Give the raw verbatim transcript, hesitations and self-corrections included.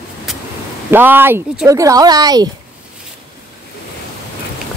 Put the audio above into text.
Rồi, đưa cái rổ đây.